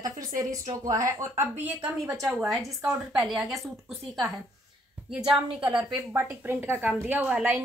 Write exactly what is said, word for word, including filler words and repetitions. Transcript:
फिर से रीस्टॉक हुआ है और अब भी ये कम ही बचा हुआ है, जिसका ऑर्डर पहले आ गया सूट उसी का है। ये जामनी कलर पे बाटिक प्रिंट का काम दिया हुआ है, लाइन।